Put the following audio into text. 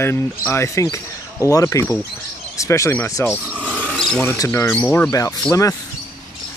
And I think a lot of people, especially myself, wanted to know more about Flemeth.